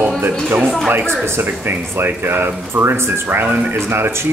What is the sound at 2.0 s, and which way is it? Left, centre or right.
Speech, right.